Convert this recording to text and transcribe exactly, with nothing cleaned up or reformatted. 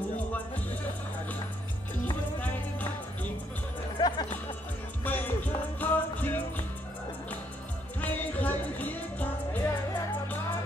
หัวใจรักจริง ไม่เคยทอดทิ้ง ให้ใครเสียใจ